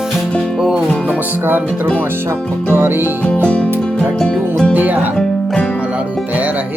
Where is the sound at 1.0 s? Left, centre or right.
Right.